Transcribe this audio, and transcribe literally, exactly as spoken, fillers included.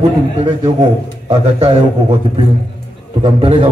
Tumpeleke huko akakae huko kwa kipindi, tukampeleka.